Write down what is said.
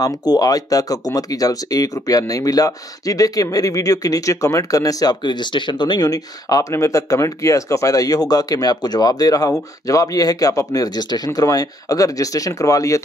हमको आज तक हुकूमत की जानिब से 1 रुपया नहीं मिला। जी देखिए, मेरी वीडियो के नीचे कमेंट करने से आपकी रजिस्ट्रेशन तो नहीं होनी। आपने मेरे तक कमेंट किया, इसका फ़ायदा ये होगा कि मैं आपको जवाब दे रहा हूँ। जवाब ये है कि आप अपनी रजिस्ट्रेशन करवाएं। अगर रजिस्ट्रेशन करवा ली है तो।